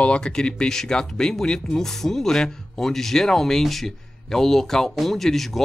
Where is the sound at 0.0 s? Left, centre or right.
Centre.